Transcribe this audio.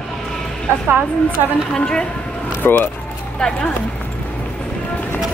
1,700. For what? That gun.